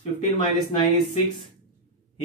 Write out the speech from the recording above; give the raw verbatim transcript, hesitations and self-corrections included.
fifteen minus nine is six.